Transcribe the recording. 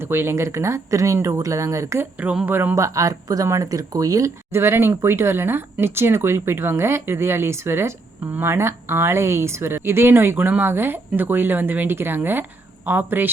இந்த கோயில் எங்கே இருக்குன்னா திருநின்ற ஊரில் தாங்க இருக்குது. ரொம்ப ரொம்ப அற்புதமான திருக்கோயில். இதுவரை நீங்கள் போயிட்டு வரலன்னா நிச்சயம் இந்த கோயிலுக்கு போயிட்டு வாங்க. இருதயாலீஸ்வரர் மன ஆலய ஈஸ்வரர். இதய நோய் குணமாக இந்த கோயிலில் வந்து வேண்டிக்கிறாங்க. ஆப்ரேஷன்.